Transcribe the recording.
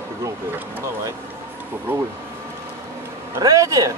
Громко. Ну, давай. Попробуй. Ready?